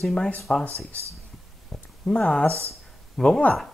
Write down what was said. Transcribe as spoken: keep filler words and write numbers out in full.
E mais fáceis. Mas, vamos lá.